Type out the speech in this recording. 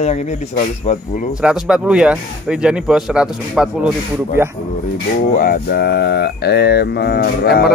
Yang ini di 140. 140 ya. Rinjani bos, 140.000 rupiah. 140.000 ada Emerald.